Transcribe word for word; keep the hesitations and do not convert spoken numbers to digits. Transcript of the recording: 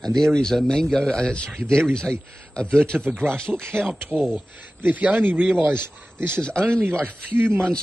And there is a mango, uh, sorry, there is a, a vetiver grass. Look how tall. But if you only realise this is only like a few months.